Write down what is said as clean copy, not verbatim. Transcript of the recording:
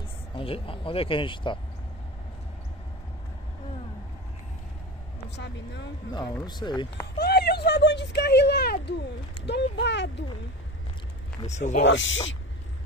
Onde é que a gente tá? Não sabe não? Não, não sei. Olha os vagões descarrilados! Tombado! Oxi!